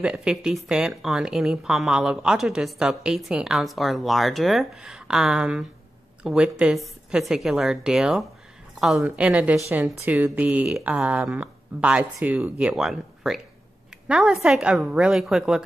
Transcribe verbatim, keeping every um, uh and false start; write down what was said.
fifty cents on any Palmolive Ultra Dish Soap eighteen ounce or larger um, with this particular deal, um, in addition to the um, buy two, get one free. Now let's take a really quick look.